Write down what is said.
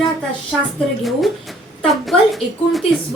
हातात शास्त्र घेऊन तब्बल 29.